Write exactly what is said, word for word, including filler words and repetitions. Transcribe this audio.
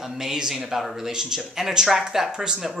Amazing about our relationship and attract that person that we're